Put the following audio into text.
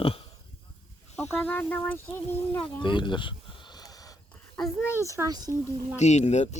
O kadar da vahşi değiller ya. Değiller. Aslında hiç vahşi değiller. Değiller.